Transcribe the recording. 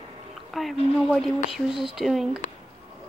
I have no idea what she was just doing.